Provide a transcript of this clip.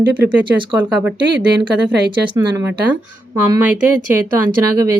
Prepare చేసుకోవాలి కాబట్టి దేనికదే fry చేస్తుంది అనమాట. మా అమ్మ అయితే చేతితో అంచనాగా.